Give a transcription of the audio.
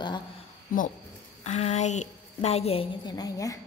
1, 2, 3 dề như thế này nhé.